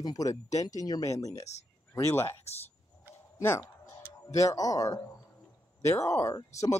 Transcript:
Even put a dent in your manliness. Relax. Now, there are some